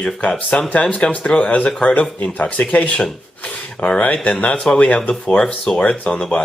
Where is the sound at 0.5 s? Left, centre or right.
Left.